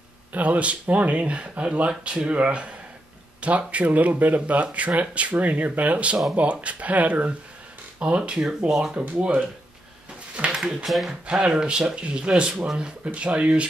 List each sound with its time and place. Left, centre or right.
0.3 s speech: right; by 8.9 s centre
10.5 s speech: centre